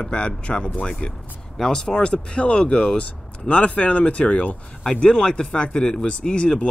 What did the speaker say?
A bad travel blanket. Now, as far as the pillow goes, not a fan of the material. I did like the fact that it was easy to blow.